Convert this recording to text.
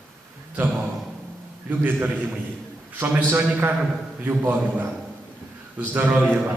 Тому, любі дорогі мої, що ми сьогодні кажемо? Любові вам, здоров'я вам.